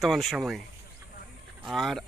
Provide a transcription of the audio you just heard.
বর্তমান সময়ে। আর।